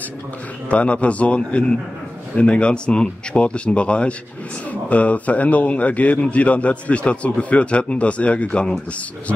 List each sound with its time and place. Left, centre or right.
0.7 s a man's voice: left